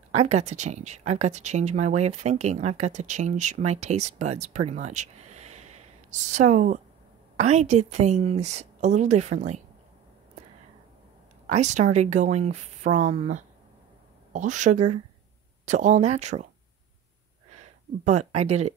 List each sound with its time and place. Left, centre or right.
0.1 s speech: right
11.4 s speech: right
17.6 s speech: right